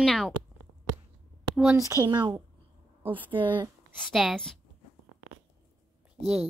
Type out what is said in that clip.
Now, ones came out of the stairs. Yay.